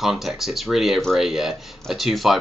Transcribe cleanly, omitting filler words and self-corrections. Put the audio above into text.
Context, it's really over a 2-5.